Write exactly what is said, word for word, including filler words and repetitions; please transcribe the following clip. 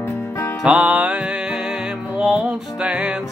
Time won't stand.